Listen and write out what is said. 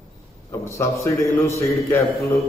అప్పుడు సబ్సిడీలు, సీడ్ క్యాప్లు.